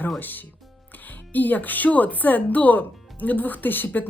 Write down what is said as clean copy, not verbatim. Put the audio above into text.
Гроші. І якщо це до 2015